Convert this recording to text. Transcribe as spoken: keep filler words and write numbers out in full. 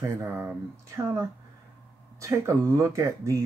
And um, kind of take a look at these.